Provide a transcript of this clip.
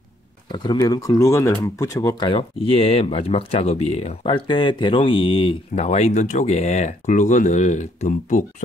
자, 그러면은 글루건을 한번 붙여볼까요? 이게 마지막 작업이에요. 빨대 대롱이 나와 있는 쪽에 글루건을 듬뿍.